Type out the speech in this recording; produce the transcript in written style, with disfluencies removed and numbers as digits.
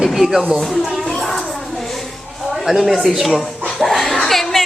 Kaibigan mo. Anong message mo? Kay.